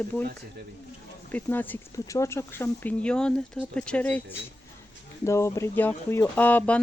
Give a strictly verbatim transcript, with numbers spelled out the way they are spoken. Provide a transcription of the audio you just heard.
Цибулька. п'ятнадцять пучочок, шампіньйони та печериці. Добре, дякую. А банан?